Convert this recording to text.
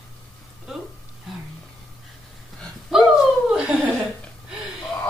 Oh, sorry. Ooh!